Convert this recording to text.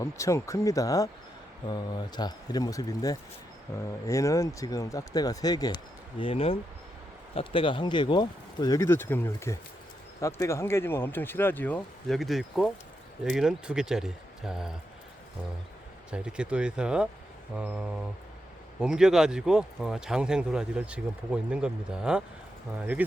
엄청 큽니다. 자, 이런 모습인데, 얘는 지금 짝대가 3개, 얘는 짝대가 1개고, 또 여기도 지금 이렇게 짝대가 1개지만 엄청 실하지요. 여기도 있고, 여기는 2개짜리. 자, 이렇게 또 해서 옮겨 가지고 장생 도라지를 지금 보고 있는 겁니다. 여기.